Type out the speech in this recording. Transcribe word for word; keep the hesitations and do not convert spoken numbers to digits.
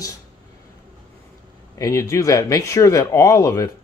And you do that. Make sure that all of it